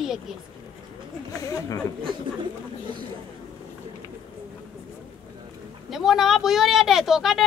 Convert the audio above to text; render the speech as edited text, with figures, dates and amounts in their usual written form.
Ĩngĩ. Nĩ muona Wambui ũrĩa endetwo kando.